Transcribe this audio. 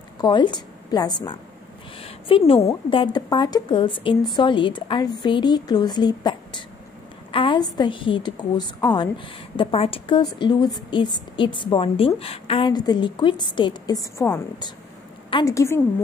called plasma. We know that the particles in solid are very closely packed. As the heat goes on, the particles lose its bonding and the liquid state is formed and giving